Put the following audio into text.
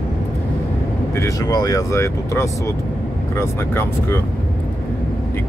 Переживал я за эту трассу вот Краснокамскую. И